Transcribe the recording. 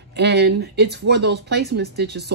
And it's for those placement stitches. So